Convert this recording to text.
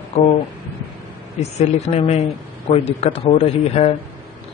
को इससे लिखने में कोई दिक्कत हो रही है।